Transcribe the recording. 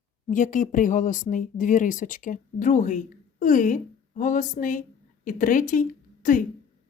М'який приголосний, дві рисочки. Другий И голосний і третій Т.